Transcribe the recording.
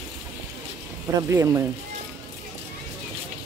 Проблемы.